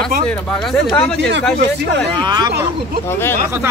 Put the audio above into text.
Bagaceira, bagaceira. Você tava, Diego, com a gente, galera. Tá vendo?